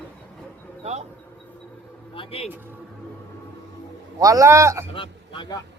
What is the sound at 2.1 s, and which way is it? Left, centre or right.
Music, left.